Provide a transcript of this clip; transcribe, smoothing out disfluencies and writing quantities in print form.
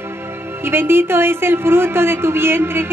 Y bendito es el fruto de tu vientre,